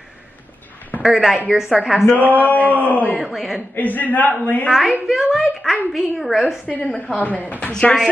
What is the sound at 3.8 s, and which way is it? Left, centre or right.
Speech, left.